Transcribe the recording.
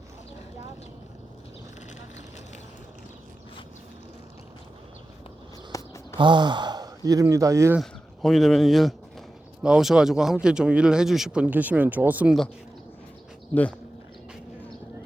아, 일입니다. 일. 봄이 되면 일. 나오셔가지고 함께 좀 일을 해주실 분 계시면 좋습니다. 네.